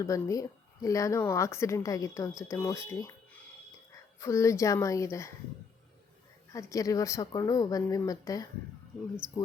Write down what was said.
ಬಂದ್ವಿ. ಇಲ್ಲೇನೋ ಆಕ್ಸಿಡೆಂಟ್ ಆಗಿತ್ತು ಅನಿಸುತ್ತೆ, mostly full jam ಆಗಿದೆ. ಅದಕ್ಕೆ ರಿವರ್ಸ್ ಹಾಕ್ಕೊಂಡು ಬಂದ್ವಿ ಮತ್ತೆ ಸ್ಕೂಲ್.